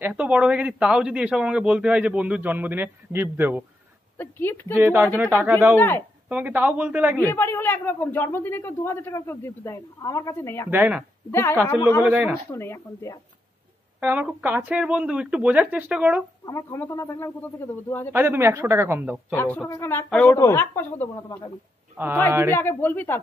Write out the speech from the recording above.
এত বড় হয়ে গেছি তাও যদি এসব আমাকে বলতে হয় যে বন্ধুর জন্মদিনে গিফট দেবো, গিফট যে তার জন্য টাকা দাও, তোমাকে তাও বলতে লাগবে? বিয়ে বাড়ি হলে একরকম, জন্মদিনে কেউ 2000 টাকা কেউ গিফট দেয় না। আমার কাছে নেই এখন। দেয় না? খুব কাছের লোক হলে দেয় না? নেই এখন দেয়ার। আমার খুব কাছের বন্ধু, একটু বোঝার চেষ্টা করো। আমার ক্ষমতা না থাকলে আমি কোথা থেকে দেবো 2000? আচ্ছা তুমি 100 টাকা কম দাও, চলো। 100 টাকা কেন? এক পয়সা দেবো না তোমাকে আমি। কোথায় দিবি আগে বলবি তারপর।